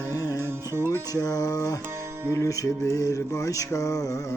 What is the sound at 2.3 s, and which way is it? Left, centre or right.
Music, left.